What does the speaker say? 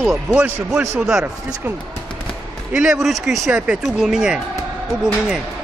Больше, больше ударов. Слишком. И левой ручкой ищи опять. Угол меняй. Угол меняй.